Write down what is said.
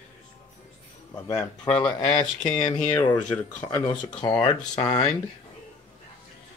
My Vampirella ash can here, or is it a card? No, it's a card signed.